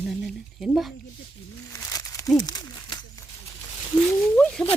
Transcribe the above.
นั่นๆๆ เห็นบ่ นี่ อุ้ย คือมา